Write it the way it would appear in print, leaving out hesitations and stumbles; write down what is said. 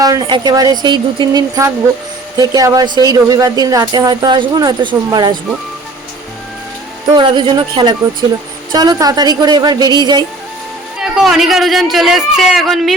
কারণ একেবারে সেই 2-3 দিন থাকবো, থেকে আবার সেই রবিবার দিন রাতে হয়তো আসবো, নয়তো সোমবার আসবো। তো ওরা দুজনও খেলা করছিল। চলো তাড়াতাড়ি করে এবার বেরিয়ে যাই। দেখো অনিকা রুজান চলে এসছে এখন।